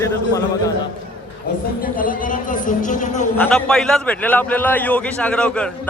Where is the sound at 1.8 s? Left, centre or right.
Left.